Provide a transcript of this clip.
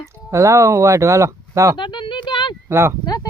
લાવો, હું વાઢ, હાલો લાવો. દાદાને દઈ દે હાલ. લાવો. દાદા.